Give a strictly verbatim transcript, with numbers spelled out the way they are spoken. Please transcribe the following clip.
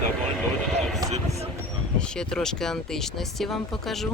Ще трошки античності вам покажу.